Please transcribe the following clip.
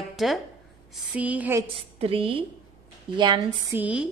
CH3 NC.